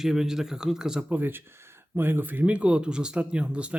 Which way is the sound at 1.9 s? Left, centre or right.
Right.